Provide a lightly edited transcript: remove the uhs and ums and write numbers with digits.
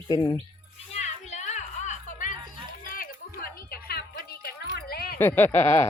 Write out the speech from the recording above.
เป็น ประมาณ 4 โมงแลงก็บ่ฮอดนี่ก็ค่ำพอดีก็นอนแล้ว